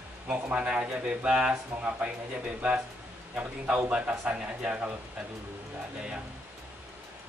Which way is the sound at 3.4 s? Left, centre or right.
Right.